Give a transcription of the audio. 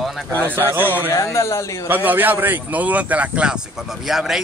En los salones. Cuando había break, no durante la clase, cuando había break.